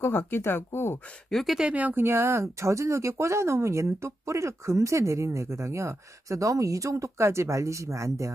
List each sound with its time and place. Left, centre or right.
0.3 s speech: left
1.3 s speech: centre
1.6 s speech: centre
2.0 s speech: right